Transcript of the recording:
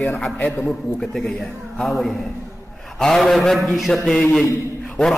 Keeno cadceedda nuurku wuu ka tegayaa. Aawayhe, aaway raggii shaqeeyey? War.